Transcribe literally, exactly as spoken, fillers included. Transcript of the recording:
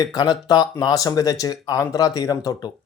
കനത്ത നാശം വിതച്ച് ആന്ധ്രാ തീരം തൊട്ടു.